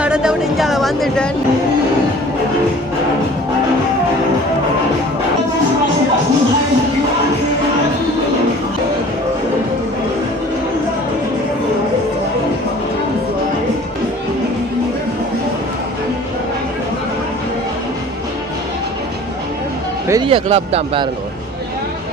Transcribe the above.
இடத்த விட்டு இங்கால வந்துட்டேன். பெரிய கிளப் தான் பாருங்க.